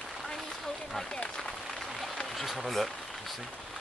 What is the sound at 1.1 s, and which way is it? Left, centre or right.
Speech, left.